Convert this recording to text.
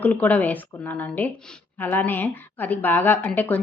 కూడా వేసుకున్నానండి. అలానే అది బాగా అంటే కొంచెం.